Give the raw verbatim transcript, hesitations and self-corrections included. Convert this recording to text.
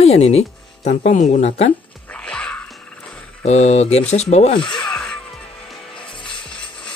Ini tanpa menggunakan uh, game ses bawaan.